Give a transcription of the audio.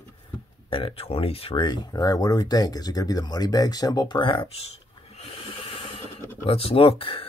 And a 23. All right, what do we think? Is it going to be the money bag symbol, perhaps? Let's look.